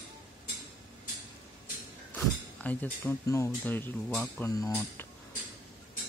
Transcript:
I just don't know whether it will work or not.